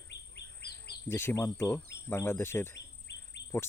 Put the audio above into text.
যে সীমান্ত বাংলাদেশের।